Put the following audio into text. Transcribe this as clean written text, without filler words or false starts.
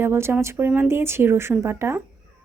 Table চামচ পরিমাণ দিয়েছি রসুন বাটা।